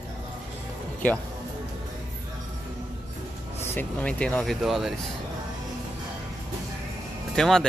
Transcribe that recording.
Aqui, ó. 199 dólares. Eu tenho uma.